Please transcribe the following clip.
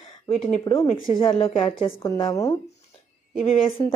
వీటిని ఇప్పుడు మిక్సీ జార్లోకి యాడ్ చేసుకుందాము. ఇవి వేసిన